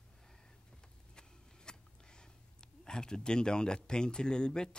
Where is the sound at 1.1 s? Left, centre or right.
Centre.